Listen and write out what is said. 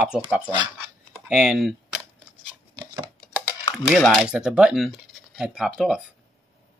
Pops off, pops on, and realized that the button had popped off.